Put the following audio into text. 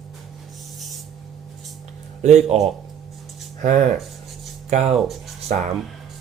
เลขออก5 9 3